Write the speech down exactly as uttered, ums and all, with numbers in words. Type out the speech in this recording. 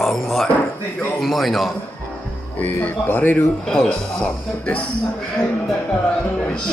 あ、うまい。いや、うまいな。えー、バレルハウスさんです。美味しい。